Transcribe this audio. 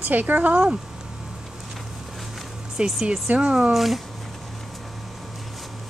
Take her home. Say, see you soon.